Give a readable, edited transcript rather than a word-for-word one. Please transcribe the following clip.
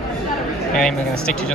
And I'm going to stick to just